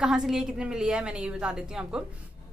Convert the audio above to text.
कहाँ से लिया, कितने में लिया है, मैंने ये बता देती हूँ आपको।